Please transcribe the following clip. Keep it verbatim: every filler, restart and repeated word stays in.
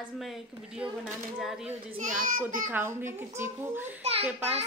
आज मैं एक वीडियो बनाने जा रही हूँ जिसमें आपको दिखाऊंगी कि चीकू के पास।